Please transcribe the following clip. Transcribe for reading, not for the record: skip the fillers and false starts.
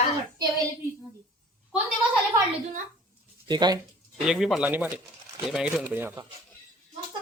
ते वेले फ्रीज मध्ये कोणते मसाले फाडले तू ना? ते काय, ते एक बी पडला नाही मारे, ते बँकेत ठेवून पाहिजे आता. मस्त.